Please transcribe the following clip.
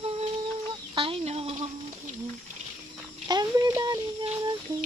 I know. Everybody gonna be.